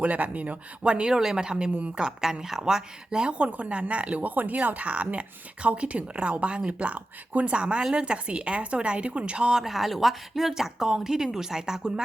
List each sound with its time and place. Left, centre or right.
0.0 s speech: right
4.2 s speech: right
9.5 s speech: centre
9.7 s speech: centre